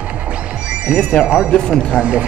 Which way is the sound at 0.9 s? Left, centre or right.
Left.